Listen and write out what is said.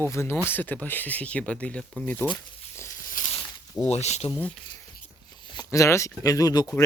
Повиносити, бачите, скільки бадилля помідор. Ось тому. Зараз я йду до курей.